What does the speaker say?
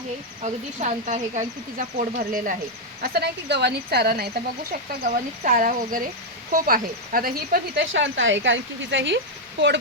आहे, अगदी शांत आहे, कारण की तिचा पोट भरलेला आहे. असं नाही की गव्हाणीत चारा नाही, तर बघू शकता गव्हाणीत चारा वगैरे खूप आहे. आता ही पण इथे शांत आहे, कारण की हिचाही पोट.